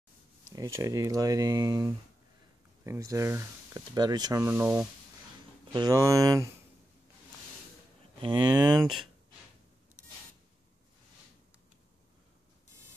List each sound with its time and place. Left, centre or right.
0.7 s speech: centre
8.2 s speech: centre